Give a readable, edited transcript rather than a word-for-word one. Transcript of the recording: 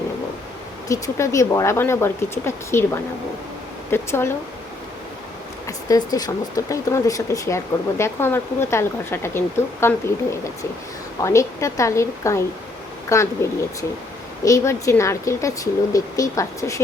নেব। কিছুটা দিয়ে বড়া বানাবো আর কিছুটা ক্ষীর বানাবো। তো চলো আস্তে আস্তে সমস্তটাই তোমাদের সাথে শেয়ার করব। দেখো আমার পুরো তাল ঘষাটা কিন্তু কমপ্লিট হয়ে গেছে, অনেকটা তালের কাঁধ বেরিয়েছে। এইবার যে নারকেলটা ছিল দেখতেই পাচ্ছ, সে